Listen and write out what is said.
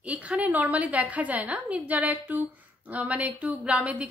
এখানে নর্মালি দেখা যায় না, যারা একটু মানে একটু গ্রামের দিকে।